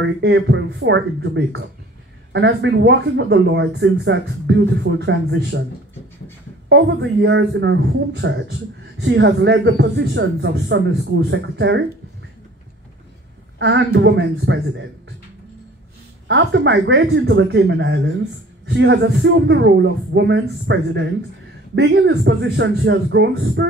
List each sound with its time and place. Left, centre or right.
0.0 s speech: right
6.7 s speech: right
13.6 s speech: right
16.3 s speech: right